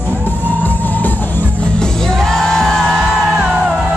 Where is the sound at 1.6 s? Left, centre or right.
Centre.